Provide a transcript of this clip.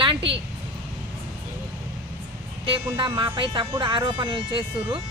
ఎలాంటి లేకుండా మాపై తప్పుడు ఆరోపణలు చేస్తున్నారు.